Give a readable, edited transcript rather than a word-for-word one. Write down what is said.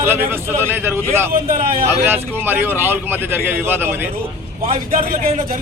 కుల వ్యవస్థతోనే జరుగుతున్న అవినాష్కు మరియు రాహుల్కు మధ్య జరిగే వివాదం ఇది. విద్యార్థులకైనా.